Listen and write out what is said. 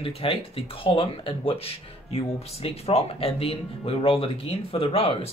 Indicate the column in which you will select from, and then we'll roll it again for the rows.